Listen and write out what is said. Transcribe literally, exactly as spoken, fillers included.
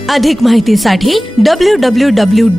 अधिक माहितीसाठी W W W.